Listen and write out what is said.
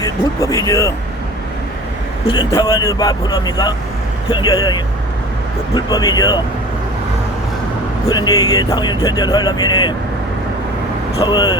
불법이죠. 무슨 타관에서 마포합니까? 경찰이 불법이죠. 그런데 이게 당연 제대로 하려면 서울.